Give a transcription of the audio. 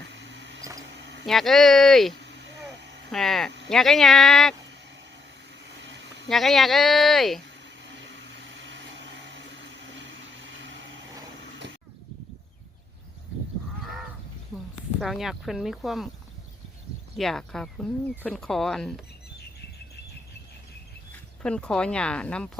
ยักษ์เอ้ย ยักษ์เอ้ย ยักษ์ ยักษ์เอ้ย ยักษ์เอ้ย สาวยักษ์เพิ่นมีความอยากค่ะ เพิ่นขอหญ้านำพ